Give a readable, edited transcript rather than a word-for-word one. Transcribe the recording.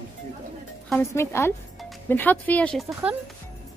500,000. بنحط فيها شي سخن؟